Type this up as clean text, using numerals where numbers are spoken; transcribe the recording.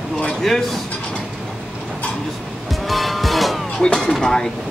Go like this. And just, oh, way too high.